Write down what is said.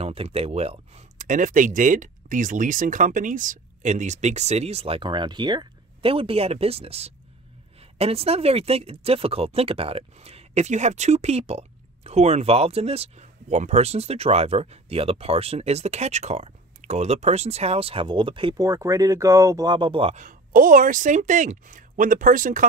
Don't think they will. And if they did, these leasing companies in these big cities like around here, they would be out of business. And it's not very difficult. Think about it. If you have two people who are involved in this, one person's the driver, the other person is the catch car. Go to the person's house, have all the paperwork ready to go, blah, blah, blah. Or same thing, when the person comes